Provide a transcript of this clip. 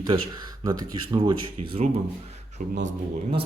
Теж на такі шнурочки зробимо, щоб у нас було. І у нас